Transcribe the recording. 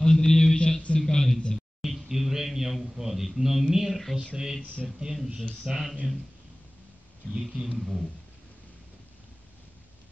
Андрійовича Цинкалівця. І время уходить, но мир остається тим же самим, яким був.